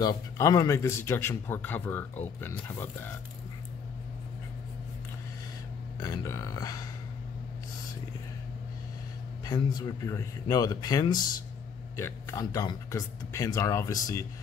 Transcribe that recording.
Up. I'm gonna make this ejection port cover open. How about that? And let's see. Pins would be right here. No, the pins. Yeah, I'm dumb because the pins are obviously.